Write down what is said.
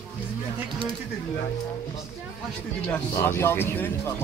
Tek kraliçe dediler. Taş dediler. Abi ekibi.